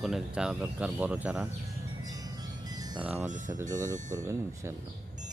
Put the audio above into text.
চারা দরকার, বড় চারা, তারা আমাদের সাথে যোগাযোগ করবেন ইনশাআল্লাহ।